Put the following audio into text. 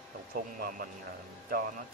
Phun mà mình cho nó.